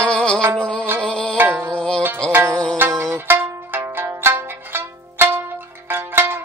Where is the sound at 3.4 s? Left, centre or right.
Right.